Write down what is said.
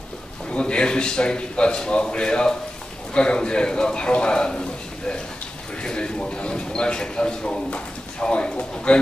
그리고 내수 시장이 뒷받침하고 그래야 국가 경제가 바로 가는 것인데 그렇게 되지 못하면 정말 개탄스러운 상황이고 국가.